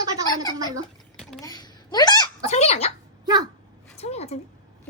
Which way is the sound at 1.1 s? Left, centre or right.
Centre.